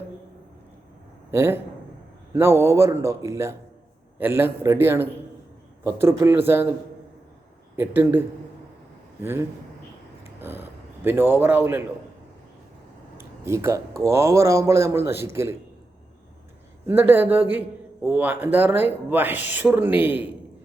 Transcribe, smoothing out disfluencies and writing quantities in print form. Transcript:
എന്നാ ഓവറുണ്ടോ? ഇല്ല, എല്ലാം റെഡിയാണ്. 10 റുപ്യയുള്ള സാധനം 8 ഉണ്ട്. പിന്നെ ഓവറാവില്ലല്ലോ. ഈ ഓവറാവുമ്പോൾ നമ്മൾ നശിക്കൽ. എന്നിട്ട് നോക്കി എന്താ പറഞ്ഞേ? വഹ്ഷുർനി.